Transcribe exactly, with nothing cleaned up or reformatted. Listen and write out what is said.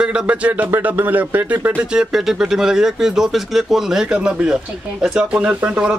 डब्बे चाहिए डब्बे डब्बे मिलेगा, पेटी पेटी चाहिए पेटी पेटी मिलेगी। एक पीस दो पीस के लिए कॉल नहीं करना भैया। ठीक है। ऐसे आपको नेल पेंट वगैरह।